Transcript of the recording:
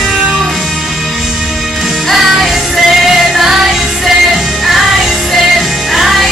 I am safe, I am safe, I am safe, I